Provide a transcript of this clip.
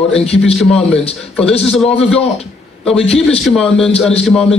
And keep his commandments. For this is the love of God, that we keep his commandments, and his commandments.